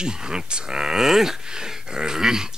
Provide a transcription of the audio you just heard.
Tak.